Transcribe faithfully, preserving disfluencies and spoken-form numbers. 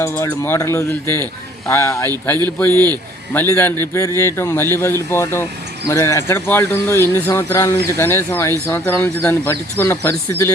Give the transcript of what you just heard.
వాళ్ళు మోటార్లు వదిలితే అవి పగిలిపోయి మళ్ళీ దాన్ని రిపేర్ చేయటం, మళ్ళీ పగిలిపోవటం. మరి అది ఎక్కడ ఫాల్ట్ ఉందో ఇన్ని సంవత్సరాల నుంచి, కనీసం ఐదు సంవత్సరాల నుంచి దాన్ని పట్టించుకున్న పరిస్థితి లేదు.